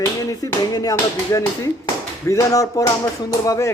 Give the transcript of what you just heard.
ভেঙে নিছি, ভেঙে নিয়ে আমরা ভিজিয়ে নিছি। ভিজে নেওয়ার পর আমরা সুন্দরভাবে।